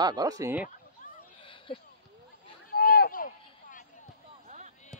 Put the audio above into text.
Agora sim.